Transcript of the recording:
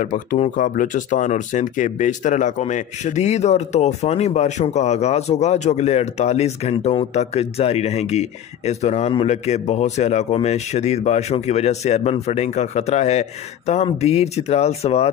पख्तूनख्वा, बलूचिस्तान और सिंध के बेशतर इलाकों में शदीद और तूफ़ानी बारिशों का आगाज़ होगा, जो अगले 48 घंटों तक जारी रहेंगी। इस दौरान मुल्क के बहुत से इलाकों में शदीद बारिशों की वजह से अर्बन फ्लडिंग का ख़तरा है। ताहम दीर, चित्राल, स्वात।